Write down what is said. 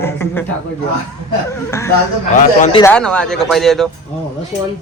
હા, શાંતિ થાય ને હવે આજે કપાઈ દે તો. હા, હવે.